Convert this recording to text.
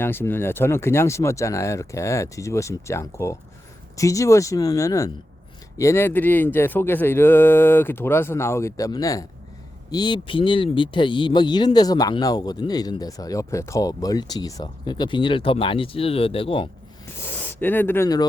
심느냐. 저는 그냥 심었잖아요. 이렇게 뒤집어 심지 않고. 뒤집어 심으면은 얘네들이 이제 속에서 이렇게 돌아서 나오기 때문에 이 비닐 밑에 이 막 이런 데서 막 나오거든요. 이런 데서 옆에 더 멀찍이서. 그러니까 비닐을 더 많이 찢어줘야 되고, 얘네들은.